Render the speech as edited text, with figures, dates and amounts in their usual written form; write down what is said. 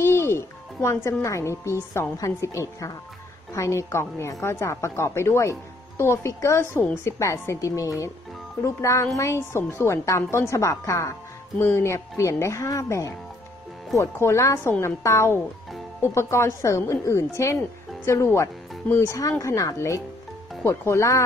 วางจำหน่ายในปี 2011 ค่ะ ภายในกล่องเนี่ยก็จะประกอบไปด้วยตัวฟิกเกอร์สูง 18 เซนติเมตร รูปร่างไม่สมส่วนตามต้นฉบับค่ะ มือเนี่ยเปลี่ยนได้ 5 แบบ ขวดโคลาทรงน้ำเต้า อุปกรณ์เสริมอื่นๆ เช่น จรวด มือช่างขนาดเล็ก ขวดโคลา